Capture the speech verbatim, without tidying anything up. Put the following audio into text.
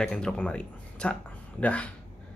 Drag and drop kemari. Cak, udah.